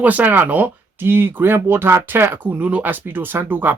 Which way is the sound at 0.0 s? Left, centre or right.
Centre.